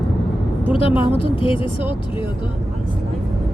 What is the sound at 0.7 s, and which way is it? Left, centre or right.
Speech, centre.